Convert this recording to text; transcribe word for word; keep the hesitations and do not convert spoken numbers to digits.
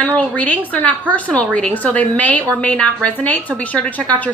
General readings, they're not personal readings, so they may or may not resonate. So be sure to check out your